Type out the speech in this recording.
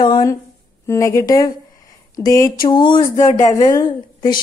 Turn negative. They choose the devil. They